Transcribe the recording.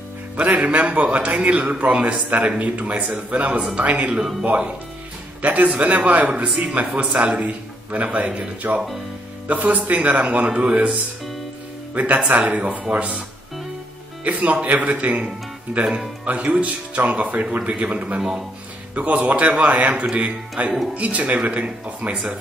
But I remember a tiny little promise that I made to myself when I was a tiny little boy. That is, whenever I would receive my first salary, whenever I get a job, the first thing that I'm going to do is, with that salary of course, if not everything, then a huge chunk of it would be given to my mom. Because whatever I am today, I owe each and everything of myself.